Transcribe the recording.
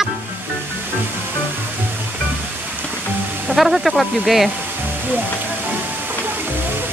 Kakak rasa coklat juga ya? Iya.